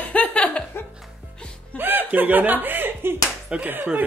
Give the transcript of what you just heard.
Can we go now? Okay, perfect.